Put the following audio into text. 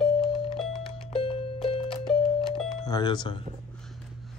All right, your turn.